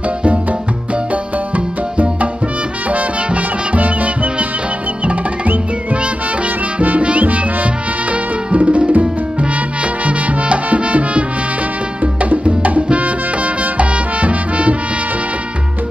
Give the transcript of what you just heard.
(no speech)